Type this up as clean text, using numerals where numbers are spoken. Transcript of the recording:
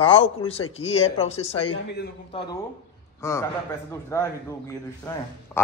Cálculo isso aqui é pra você sair. Tem a medida no computador, cada peça dos drive, do guia do estranho.